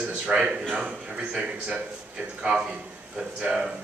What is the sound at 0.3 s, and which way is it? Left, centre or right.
A man's voice, centre.